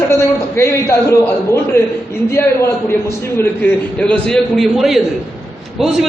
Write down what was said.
சட்டத்தை கை வைத்தார்களோ அது போன்று இந்தியாவில் வாழக்கூடிய முஸ்லிம்களுக்கு இவர்கள் செய்யக்கூடிய முறை அது. பொது.